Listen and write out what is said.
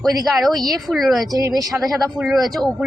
ওইদিকে আরও ইয়ে ফুল রয়েছে, বেশ সাদা সাদা ফুল রয়েছে, ওগুলো।